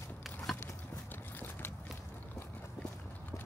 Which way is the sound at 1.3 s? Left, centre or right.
Left.